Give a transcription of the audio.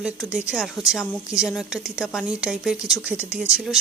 একটু দেখে। আর হচ্ছে আম্মু কি যেন একটা তিতা পানি টাইপের কিছু খেতে দিয়েছিল।